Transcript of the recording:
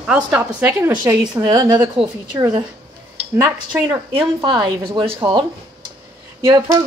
I'll stop a second and show you another cool feature of the Maxtrainer M5 is what it's called. You have a